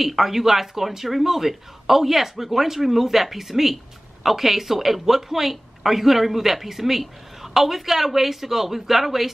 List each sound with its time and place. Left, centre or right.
0.0 s speech: centre